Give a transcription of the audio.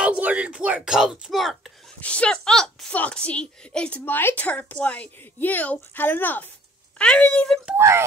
I wanted to play Code Spark. Shut up, Foxy. It's my turn to play. You had enough. I didn't even play.